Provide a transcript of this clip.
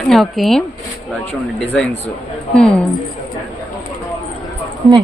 ఇలా చూడండి డిజైన్స్.